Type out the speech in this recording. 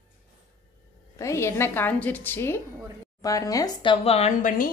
இப்போ எண்ணெய் காஞ்சிருச்சு. பாருங்கள், ஸ்டவ் ஆன் பண்ணி.